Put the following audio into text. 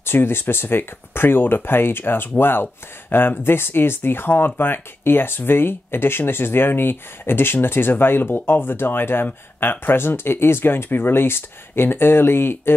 To the specific pre-order page as well. This is the hardback ESV edition. This is the only edition that is available of the Diadem at present. It is going to be released in early